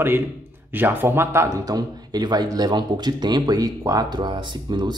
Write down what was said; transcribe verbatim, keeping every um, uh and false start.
Aparelho já formatado. Então ele vai levar um pouco de tempo aí, quatro a cinco minutos.